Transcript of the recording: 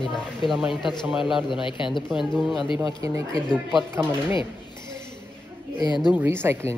අපි ළමයින්ටත් සමහර වෙලාවට දෙනවා. ඒක ඇඳපු ඇඳුම් අඳිනවා කියන එකේ දුප්පත්කම නෙමෙයි. ඒ ඇඳුම් රීසයික්ලින්.